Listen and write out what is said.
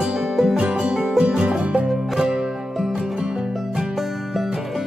(no speech)